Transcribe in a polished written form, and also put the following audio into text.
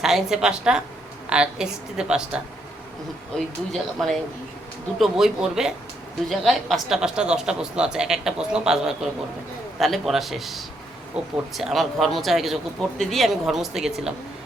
সায়েন্সে 5টা আর এসটিতে 5টা। ওই দুই জায়গা মানে দুটো বই পড়বে, দু জায়গায় 5টা 5টা 10টা প্রশ্ন আছে, এক একটা প্রশ্ন 5বার করে পড়বে, তাহলে পড়া শেষ। ও পড়ছে, আমার ঘর মোছা হয়ে গেছে, ওকে পড়তে দিয়ে আমি ঘর মুছতে গেছিলাম।